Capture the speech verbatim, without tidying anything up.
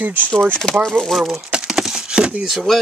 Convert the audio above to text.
Huge storage compartment where we'll put these away.